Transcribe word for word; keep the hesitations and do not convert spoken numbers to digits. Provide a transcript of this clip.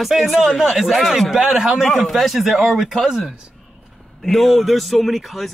Wait, no, no, it's actually bad how many confessions there are with cousins. No, there's so many cousins.